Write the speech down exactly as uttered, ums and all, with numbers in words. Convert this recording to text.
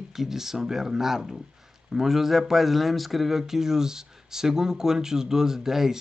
De São Bernardo. O irmão José Paes Leme escreveu aqui, segundo Coríntios doze, dez.